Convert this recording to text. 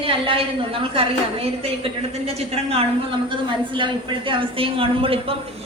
അല്ലായിരുന്നു, നമുക്കറിയാം. നേരത്തെ ഈ കെട്ടിടത്തിന്റെ ചിത്രം കാണുമ്പോൾ നമുക്കത് മനസ്സിലാവും. ഇപ്പോഴത്തെ അവസ്ഥയും കാണുമ്പോൾ ഇപ്പം